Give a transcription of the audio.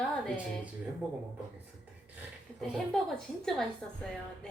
네. 그치, 그치. 햄버거 먹방 했을 때. 그때 햄버거 진짜 맛있었어요. 네.